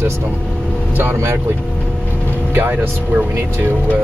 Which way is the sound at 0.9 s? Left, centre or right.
Right.